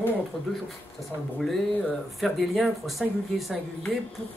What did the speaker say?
Entre deux choses. Ça sent le brûlé, faire des liens entre singulier et singulier pour